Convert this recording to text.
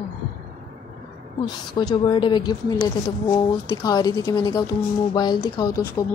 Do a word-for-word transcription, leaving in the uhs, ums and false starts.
उसको जो बर्थडे पे गिफ्ट मिले थे तो वो दिखा रही थी कि मैंने कहा तुम मोबाइल दिखाओ, तो उसको।